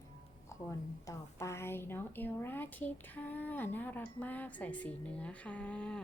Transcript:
คนต่อไปน้องเอลราคิดค่ะ น่ารักมากใส่สีเนื้อค่ะ